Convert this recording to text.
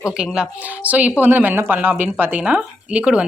ஓகேங்களா? ஸோ இப்போ வந்து நம்ம என்ன பண்ணலாம் அப்படின்னு பார்த்தீங்கன்னா, லிக்விட் வந்து.